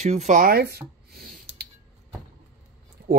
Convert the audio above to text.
25 or